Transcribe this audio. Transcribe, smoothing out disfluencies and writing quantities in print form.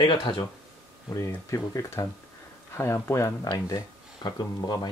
애가 타죠. 우리 피부 깨끗한 하얀 뽀얀 아이인데 가끔 뭐가 많이.